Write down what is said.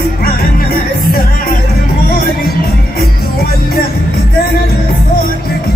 عنها السعد مالي تولهت أنا لصوتك.